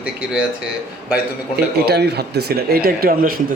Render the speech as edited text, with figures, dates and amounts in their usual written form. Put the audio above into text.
কি রয়েছে ভাই, তুমি কোনটা? এটা আমি ভাবতেছিলাম, এটা একটু আমরা শুনতে।